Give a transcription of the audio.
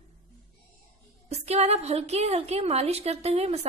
उसके बाद आप हल्के हल्के मालिश करते हुए मसाज।